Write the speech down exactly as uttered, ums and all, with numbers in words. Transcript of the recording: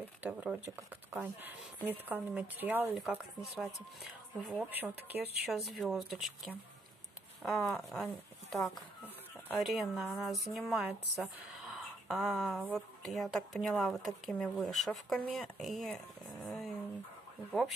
Это вроде как ткань, не тканый материал, или как это называется. В общем, вот такие вот еще звездочки. А, а, так, Арина, она занимается, а, вот я так поняла, вот такими вышивками. И, э, в общем,